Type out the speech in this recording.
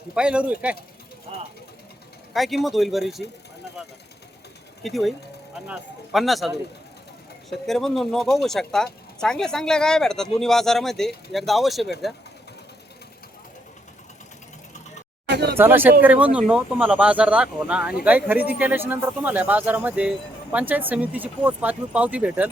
ही पाहिलं रू काय? काय किंमत होईल बरीची? किती होईल? 50,000 रुपये. शेतकरी बंधूंनो, बघू शकता, चांगल्या चांगल्या गाय भेटतात लोणी बाजारामध्ये, एकदा अवश्य भेट द्या. चला शेतकरी बंधूंनो, तुम्हाला बाजार दाखवला आणि गाय खरेदी केल्याच्या नंतर तुम्हाला या बाजारामध्ये पंचायत समितीची पोच पावती भेटेल.